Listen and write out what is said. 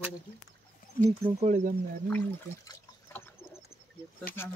इकडून कोळे जमणार नाही.